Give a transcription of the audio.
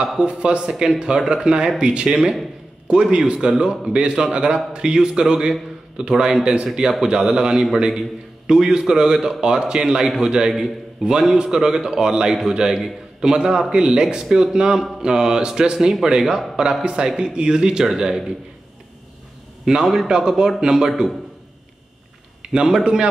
आपको first second third रखना है पीछे में, कोई भी यूज़ कर लो बेस्ड ऑन, अगर आप 3 यूज़ करोगे तो थोड़ा इंटेंसिटी आपको ज़्यादा लगानी पड़ेगी, 2 यूज़ करोगे तो और चेन लाइट हो जाएगी, 1 यूज़ करोगे तो और लाइट हो जाएगी। तो मतलब आपके लेग्स पे उतना स्ट्रेस नहीं पड़ेगा और आपकी साइकिल ईजिली चढ़ जाएगी। Now will talk about number 2। Number 2 में।